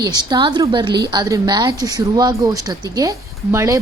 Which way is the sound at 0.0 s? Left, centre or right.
Centre.